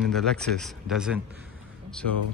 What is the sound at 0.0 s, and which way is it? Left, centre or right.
Speech, centre.